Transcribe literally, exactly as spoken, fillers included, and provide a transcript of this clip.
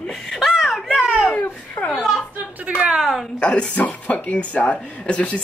Oh no! We lost him to the ground. That is so fucking sad, especially.